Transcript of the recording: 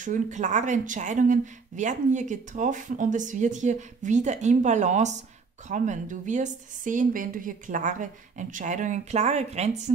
Schön klare Entscheidungen werden hier getroffen und es wird hier wieder in Balance kommen. Du wirst sehen, wenn du hier klare Entscheidungen, klare Grenzen